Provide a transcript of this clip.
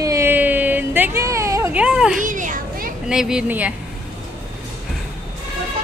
देखिए हो गया। नहीं, भीड़ नहीं है।